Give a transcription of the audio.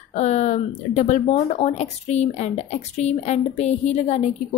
Double bond on extreme end, extreme end पे ही लगाने की।